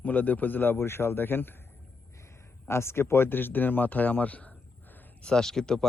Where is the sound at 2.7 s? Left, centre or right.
Left.